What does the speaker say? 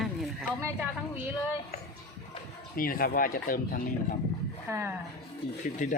นี่นะคะ เอาแม่จ้าทั้งหวีเลย นี่นะครับว่าจะเติมทางนี้นะครับ ค่ะ ที่